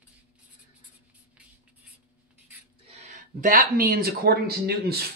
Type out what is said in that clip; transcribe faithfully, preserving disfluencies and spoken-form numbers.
That means, according to Newton's